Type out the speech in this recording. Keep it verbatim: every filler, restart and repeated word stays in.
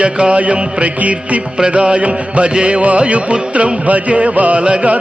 కాయం ప్రకీర్తి ప్రదాయం భజే వాయుపుత్రం భజే బాలగా.